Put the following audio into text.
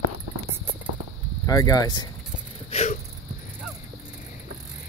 All right, guys.